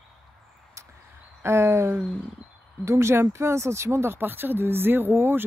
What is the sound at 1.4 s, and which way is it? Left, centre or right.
Speech, right.